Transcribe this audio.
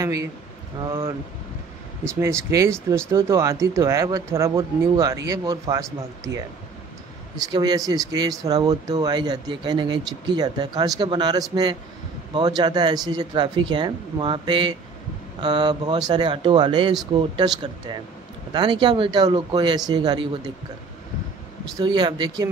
भी। और इसमें स्क्रेच दोस्तों तो आती तो है, बट थोड़ा बहुत न्यू गाड़ी है, बहुत फास्ट भागती है, इसके वजह से स्क्रेच थोड़ा बहुत तो आ ही जाती है, कहीं ना कहीं चिपकी जाता है। खासकर बनारस में बहुत ज़्यादा ऐसे ऐसे ट्रैफिक हैं, वहाँ पे बहुत सारे ऑटो वाले इसको टच करते हैं, पता नहीं क्या मिलता है उन लोग को ऐसे गाड़ियों को देखकर। दोस्तों ये आप देखिए।